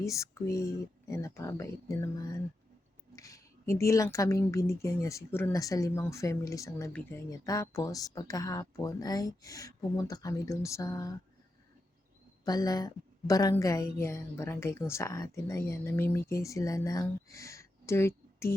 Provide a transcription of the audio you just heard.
Biscuit. Ayan, napakabait niya naman. Hindi lang kaming binigyan niya, siguro nasa 5 families ang nabigay niya. Tapos, pagkahapon ay pumunta kami doon sa barangay, yan, barangay kung sa atin, ayan, namimigay sila ng 30.